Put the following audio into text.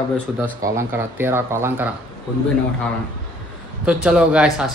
उसको 10 कॉल करा, 13 कॉल करा, फोन भी नहीं उठा रहा। तो चलो गाइस, आज।